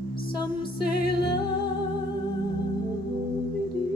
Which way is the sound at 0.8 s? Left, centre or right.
Left.